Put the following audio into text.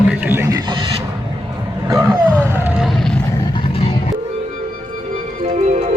കണ്ടിട്ടില്ലെങ്കിൽ കാണും.